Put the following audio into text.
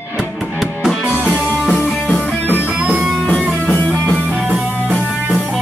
(no speech)